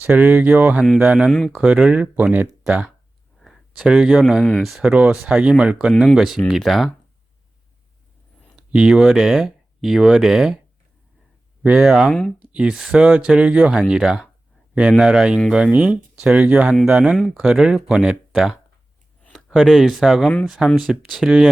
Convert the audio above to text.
절교한다는 글을 보냈다. 절교는 서로 사귐을 끊는 것입니다. 2월에 외왕 있어 절교하니라. 외나라 임금이 절교한다는 글을 보냈다. 허례이사금 37년.